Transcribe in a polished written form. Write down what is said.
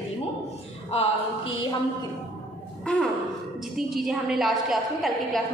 हूँ कि हम जितनी चीज़ें हमने लास्ट क्लास में, कल की क्लास।